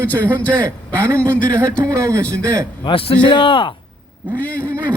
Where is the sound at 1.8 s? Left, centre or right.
Right.